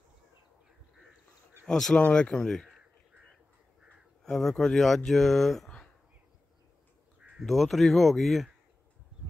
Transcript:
السلام علیکم جی۔ ایہہ ویکھو جی، اج 2 تاریخ ہو گئی اے۔